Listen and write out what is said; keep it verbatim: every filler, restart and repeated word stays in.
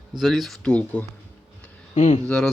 Заліз в втулку. М. Зараз.